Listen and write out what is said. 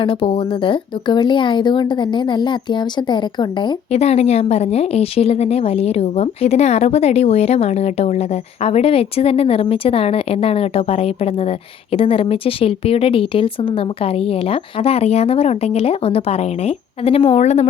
ആണ് പോകുന്നത്. ദുഃഖവെള്ളി ആയതുകൊണ്ട് തന്നെ നല്ല അത്യാവശ്യം തിരക്കുണ്ട്. ഇതാണ് ഞാൻ പറഞ്ഞ ഏഷ്യയിലെ തന്നെ വലിയ രൂപം. ഇതിന് 60 അടി ഉയരമാണ് കേട്ടോ ഉള്ളത്. അവിടെ വെച്ച് തന്നെ നിർമ്മിച്ചതാണ് എന്നാണ് കേട്ടോ പറയപ്പെടുന്നത്. ഇത് നിർമ്മിച്ച ശില്പിയുടെ ഡീറ്റെയിൽസ് ഒന്നും നമുക്കറിയില്ല. അതറിയാവുന്നവരുണ്ടെങ്കിൽ ഒന്ന് പറയണേ. അതിന് മുകളിൽ നമ്മൾ